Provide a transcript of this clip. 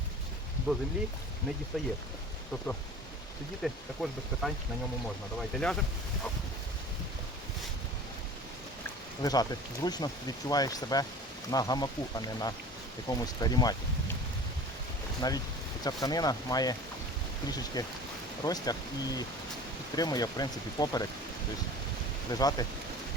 До землі не дістаєш. Тобто сидіти також без питань на ньому можна. Давайте ляжемо. Лежати зручно, відчуваєш себе на гамаку, а не на якомусь каріматі. Навіть ця тканина має трішечки розтяг і підтримує, в принципі, поперек. Тобто лежати.